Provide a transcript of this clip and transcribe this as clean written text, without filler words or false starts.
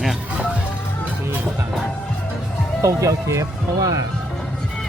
เนี่ย นี่สั่ง โตเกียวเคฟเพราะว่า